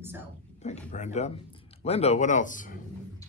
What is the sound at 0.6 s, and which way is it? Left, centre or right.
Speech, left.